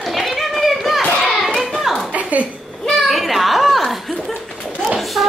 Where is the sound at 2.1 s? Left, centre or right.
Right.